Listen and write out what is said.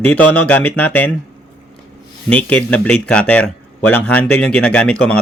Dito no, gamit natin naked na blade cutter. Walang handle yung ginagamit ko mga